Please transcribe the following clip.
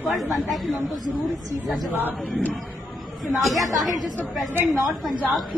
फर्ज बनता है कि मैं उनको जरूर इस चीज़ का जवाब दूँ। सिमाबिया ताहिर जिस वक्त प्रेसिडेंट नॉर्थ पंजाब थी।